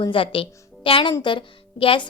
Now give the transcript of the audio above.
जाते. त्यानंतर गॅस.